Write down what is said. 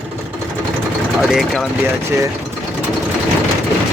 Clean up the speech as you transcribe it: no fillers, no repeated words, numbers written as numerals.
அப்படியே கிளம்பியாச்சு.